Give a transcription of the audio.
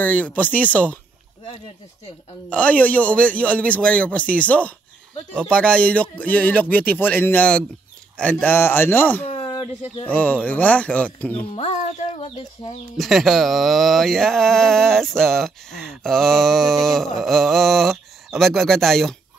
Postizo. We are there still. Oh, you always wear your postizo. Oh, para you look beautiful and ano. This is Oh, diba? Oh. No matter what they say. Oh, yes. Oh. Magkwa tayo.